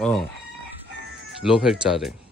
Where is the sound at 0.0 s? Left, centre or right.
Centre.